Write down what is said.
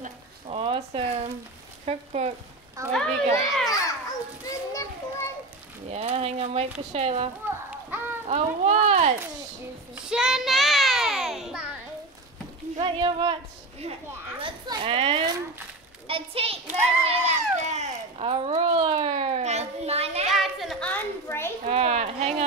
Awesome. Cookbook. What have you got? Yeah, hang on, wait for Shayla. A watch. Shanae! Is that your watch? Yeah. Looks like And a tape measure that a ruler. That's mine. That's an unbreakable. Alright, hang on.